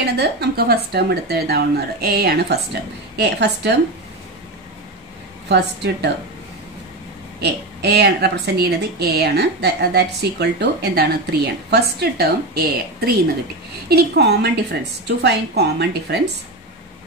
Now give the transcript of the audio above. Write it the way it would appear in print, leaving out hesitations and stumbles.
ചെയ്യണത് നമുക്ക് first term എടുത്ത് എഴുതാവുന്നത് എ ആണ്. First term A, first term, first term A, A ആണ് റെപ്രസെന്റ് ചെയ്യുന്നത്, എ ആണ്. That is equal to എന്താണ്? ത്രീ ആണ്. First term A three എന്ന് കിട്ടി. ഇനി common difference, to find common difference.